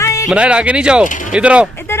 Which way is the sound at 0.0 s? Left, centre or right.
Left.